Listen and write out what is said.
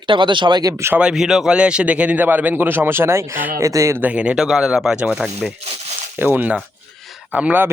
একটা কথা, সবাইকে সবাই ভিডিও কলে এসে দেখে নিতে পারবেন, কোনো সমস্যা নাই। এতে দেখেন, এটাও গাড়ারা পায়জামা থাকবে, এ ওড়না আমরা।